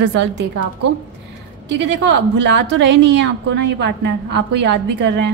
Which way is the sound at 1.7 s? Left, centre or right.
Right.